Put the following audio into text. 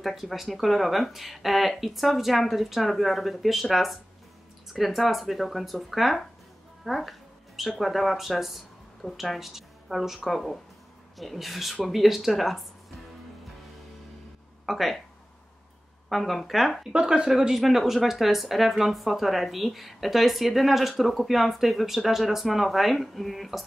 Taki właśnie kolorowy. I co widziałam, ta dziewczyna robiła, robię to pierwszy raz. Skręcała sobie tą końcówkę, tak? Przekładała przez tą część paluszkową. Nie, nie wyszło mi jeszcze raz. Okej. Mam gąbkę. I podkład, którego dziś będę używać, to jest Revlon Photo Ready. To jest jedyna rzecz, którą kupiłam w tej wyprzedaży Rossmannowej.